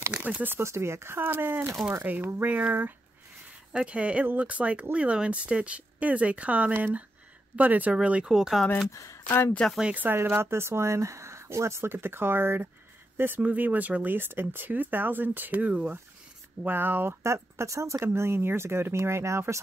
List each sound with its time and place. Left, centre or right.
0.1 s speech: right
0.5 s speech: right
3.7 s speech: centre
8.9 s speech: left
9.6 s speech: centre
9.9 s speech: right
13.4 s speech: right
17.2 s speech: right
18.0 s speech: right